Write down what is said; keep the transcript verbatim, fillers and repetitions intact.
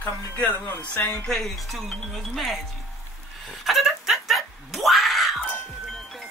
Coming together, we're on the same page too. You know, it's magic. Wow!